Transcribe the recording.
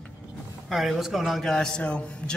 Alrighty, what's going on, guys? So